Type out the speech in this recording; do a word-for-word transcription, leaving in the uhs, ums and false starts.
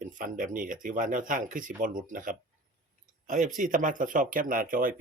เป็นฟันแบบนี้ก็ถือว่าแนวทางคือสิบ่หลุดนะครับ เอา FC ถ้ามักถ้าชอบแคปหน้าจอไว้.